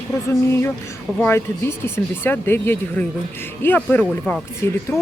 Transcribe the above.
Розумію, White 279 гривень. І апероль в акції.